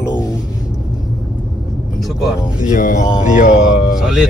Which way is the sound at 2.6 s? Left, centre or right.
Left.